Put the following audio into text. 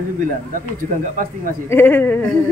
9, tapi juga nggak pasti masih.